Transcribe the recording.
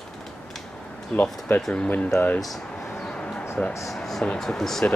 Loft bedroom windows, so that's something to consider.